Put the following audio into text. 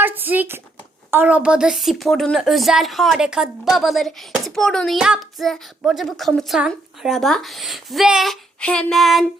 Artık arabada sporunu, özel harekat babaları sporunu yaptı. Bu arada bu komutan araba. Ve hemen.